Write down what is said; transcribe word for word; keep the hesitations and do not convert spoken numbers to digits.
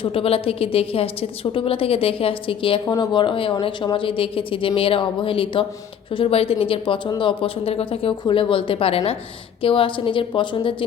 ছোটোবেলা থেকে দেখে আসছি, ছোটোবেলা থেকে দেখে আসছি কি এখনও বড় হয়ে অনেক সমাজেই দেখেছি যে মেয়েরা অবহেলিত। শ্বশুরবাড়িতে নিজের পছন্দ অপছন্দের কথা কেউ খুলে বলতে পারে না। কেউ আসে নিজের পছন্দের।